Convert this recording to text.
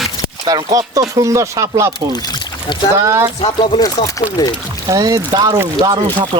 কারণ কত সুন্দর শাপলা ফুল। শাপলা ফুলের চক্কর নেই। এই দারুণ দারুণ শাপলা।